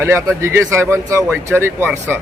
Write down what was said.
आणि आता दिघे साहेबांचा वैचारिक वारसा.